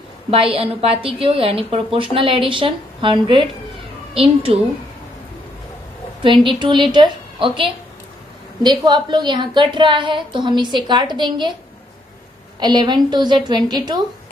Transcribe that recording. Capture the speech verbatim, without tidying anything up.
By अनुपातिक योग यानी proportional addition hundred into twenty two litre. Okay, देखो आप लोग यहाँ कट रहा है तो हम इसे काट देंगे। इलेवन टू ज़ा ट्वेंटी टू।